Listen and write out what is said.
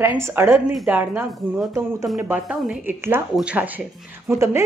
Friends, અડદની દાળના ગુણો તો હું તમને બતાવું ને એટલા ઓછા છે. હું તમને